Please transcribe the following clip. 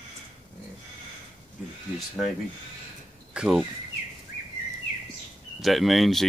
Yeah. Bit of piss, maybe. Cool. That means